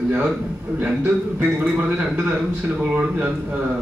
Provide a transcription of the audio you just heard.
ഞാൻ നിങ്ങൾ ഈ പറഞ്ഞ രണ്ട് തരം സിനിമകളോടും ഞാൻ